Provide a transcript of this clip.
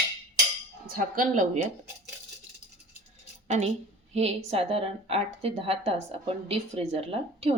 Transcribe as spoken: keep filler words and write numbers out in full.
झाकण लावूयात आणि हे साधारण आठ ते दहा तास आपण डीप फ्रीजरला ठेवून.